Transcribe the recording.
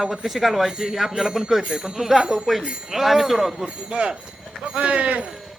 अवगत कशी घालवायची हे आपल्याला पण कळतंय, पण तू घालव पहिली, मग आम्ही सुरुवात करतो. बर. अय.